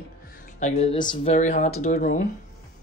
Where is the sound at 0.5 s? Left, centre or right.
Left.